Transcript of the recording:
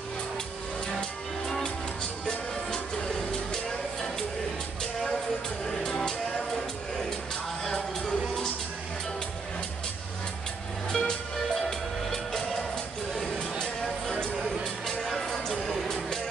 So every day, every day, every day, every day, I have the blues. Every day, every day, every day.